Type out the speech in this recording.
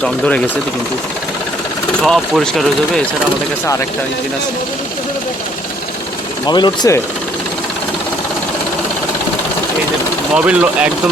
জং ধরে গেছে, কিন্তু সব পরিষ্কার হয়ে যাবে। এছাড়া আমাদের কাছে আরেকটা ইঞ্জিন আছে, মোবিল উঠছে, এই যে মোবিল একদম।